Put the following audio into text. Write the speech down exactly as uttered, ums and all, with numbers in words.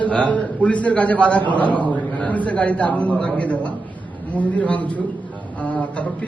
হ্যাঁ। পুলিশের কাজে বাধা প্রদান, পুলিশের গাড়িতে আগুন লাগিয়ে দেওয়া, মন্দির ভাঙচুর, আহ, তারপর।